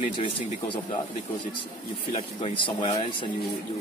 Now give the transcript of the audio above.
Interesting because of that, because you feel like you're going somewhere else and you